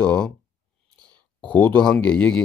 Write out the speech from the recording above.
코드 한 개, 여기.